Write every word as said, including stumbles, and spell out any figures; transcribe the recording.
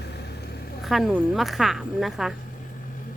ขนุนมะขามนะคะ